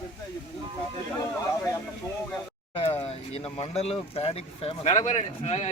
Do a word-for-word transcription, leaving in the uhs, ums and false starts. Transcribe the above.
ఈయన mandal ప్యాడీకి famous. Madam గారు.